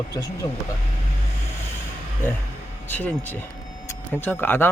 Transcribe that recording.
없죠, 순정보다. 예, 7인치. 괜찮고.